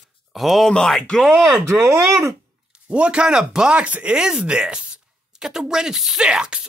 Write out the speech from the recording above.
Oh my God, dude! What kind of box is this? Got the Wrenn and 6!